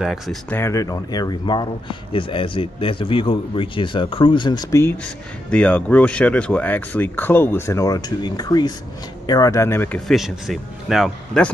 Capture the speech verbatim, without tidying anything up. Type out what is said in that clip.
Actually standard on every model is as it as the vehicle reaches uh, cruising speeds, the uh, grill shutters will actually close in order to increase aerodynamic efficiency. Now that's